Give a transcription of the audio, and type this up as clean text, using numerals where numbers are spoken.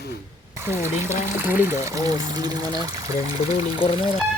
തോളിയുണ്ടോ? ഓ, scene മോനെ. രണ്ട് തോളി. കുറേ നേരം.